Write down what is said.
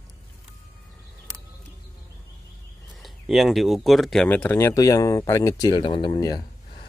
Yang diukur diameternya tuh yang paling kecil teman-teman ya.